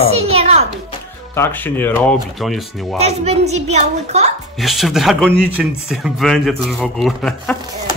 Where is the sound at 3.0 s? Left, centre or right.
Centre.